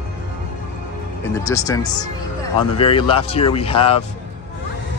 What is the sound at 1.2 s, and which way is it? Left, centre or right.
Speech, centre.